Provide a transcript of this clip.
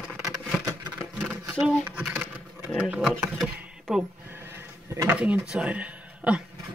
So there's Logitech. Boom. Everything inside. Oh.